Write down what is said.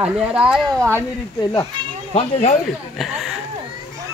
लिएर आयो हामी ल सन्चै छौ नि।